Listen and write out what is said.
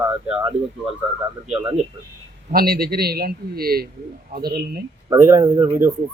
ఆర్డీఓకి ఇవ్వాలి సార్, అందరికీ ఇవ్వాలని చెప్పాడు. నీ దగ్గర ఎలాంటి ఆధారాలు ఉన్నాయి? నా దగ్గర ఆయన దగ్గర వీడియో ప్రూఫ్.